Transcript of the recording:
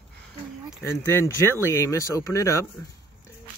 And then gently, Amos, open it up.